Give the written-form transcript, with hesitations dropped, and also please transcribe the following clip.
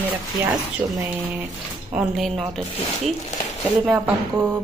मेरा प्याज जो मैं ऑनलाइन ऑर्डर की थी। चलिए मैं अब आपको।